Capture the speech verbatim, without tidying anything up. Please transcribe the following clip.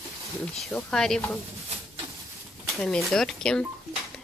Еще харибо. Помидорки.